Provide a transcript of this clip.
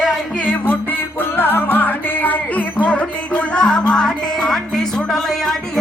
அங்கி பூட்டி குல்லா மாட்டி, அங்கி பூட்டி குல்லா மாட்டி, ஆண்டி சுடலை அடி.